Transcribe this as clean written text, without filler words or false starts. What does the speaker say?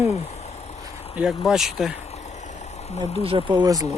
Ну, як бачите, не дуже повезло.